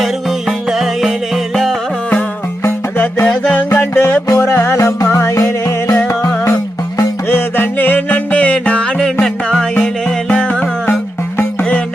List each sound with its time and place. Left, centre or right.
0.7 s music: centre
3.8 s music: left
7.3 s music: left
9.2 s music: centre
10.2 s music: left